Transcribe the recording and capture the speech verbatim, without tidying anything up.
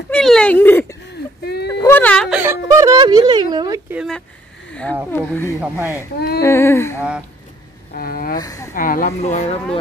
พี่เล็งดิ พูดนะพูดนะพี่เล็งเลยเมื่อกี้นะ อ่าพวกพี่ๆทำให้ อ่า อ่าอ่าร่ำรวยร่ำรวย